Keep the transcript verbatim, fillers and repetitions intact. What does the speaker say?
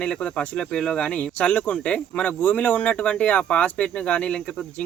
లేకపోతే పశువుల పేడలో కానీ చల్లుకుంటే మన భూమిలో ఉన్నటువంటి ఆ ఫాస్ఫేట్ ను కానీ లేకపోతే జింక్.